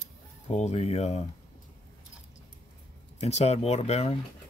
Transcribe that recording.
Pull the inside water bearing.